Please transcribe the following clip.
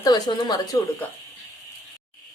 അടുത്ത വശം ഒന്ന് മറിച്ചു കൊടുക്കാം.